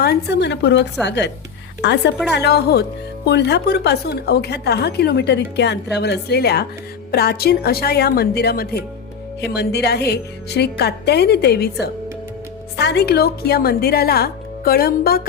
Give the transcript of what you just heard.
सर्वांचं मनपूर्वक स्वागत. आज आपण आलो आहोत कोल्हापूरपासून अवघ्या 10 किलोमीटर इतक्या अंतरावर असलेल्या प्राचीन अशा या मंदिरामध्ये. हे मंदिर आहे श्री कात्यायनी देवीचं. स्थानिक लोक या मंदिराला कळंबा.